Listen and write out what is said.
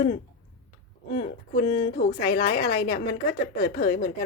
คุณถูกใส่ร้ายอะไรเนี่ย มันก็จะเปิดเผยเหมือนกัน